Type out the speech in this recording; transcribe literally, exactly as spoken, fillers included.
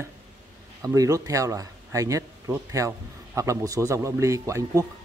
Âm ly Rotel là hay nhất, Rotel hoặc là một số dòng âm ly của Anh Quốc.